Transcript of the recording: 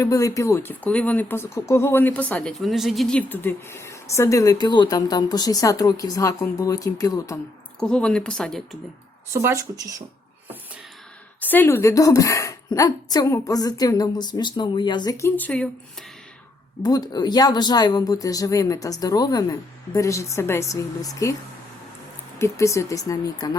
Прибили пілотів. Кого вони посадять? Вони же дідів туди садили пілотам, там по 60 років з гаком було тим пілотам. Кого вони посадять туди? Собачку чи що? Все, люди, добре. На цьому позитивному, смішному я закінчую. Я бажаю вам бути живими та здоровими. Бережіть себе і своїх близьких. Підписуйтесь на мій канал.